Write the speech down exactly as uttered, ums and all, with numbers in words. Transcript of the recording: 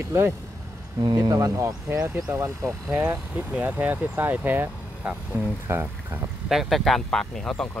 เลย ทิศตะวันออกแท้ทิศตะวันตกแท้ทิศเหนือแท้ทิศใต้แท้ครับ อืมครับครับ แต่แต่การปักนี่เขาต้อง